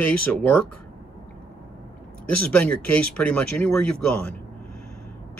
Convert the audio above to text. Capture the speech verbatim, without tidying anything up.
Case at work. This has been your case pretty much anywhere you've gone.